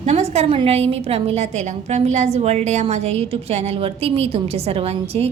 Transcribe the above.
नमस्कार मंडळी, मी प्रमिला तेलंग. प्रमिलाज वर्ल्ड या माझ्या यूट्यूब चॅनलवरती मी तुमचे सर्वांचे.